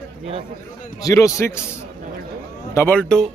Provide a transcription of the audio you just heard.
06 02.